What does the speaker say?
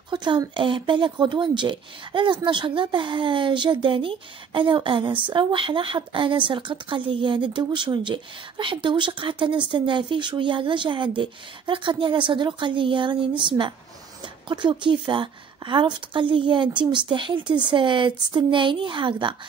قلت لهم إيه بالك غدوه نجي على 12 هكذا. باه جا داني أنا وانس، روحنا، حط انس رقد، قال لي ندوش ونجي. راح ندوش، قعدت أنا نستنى فيه شوية هكذا، جا عندي رقدني على صدره، قال لي راني نسمع. قلت له كيفاه عرفت؟ قال لي انت مستحيل تستنايني هكذا.